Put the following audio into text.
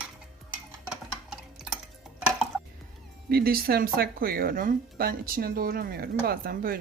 Bir diş sarımsak koyuyorum. Ben içine doğramıyorum. Bazen böyle.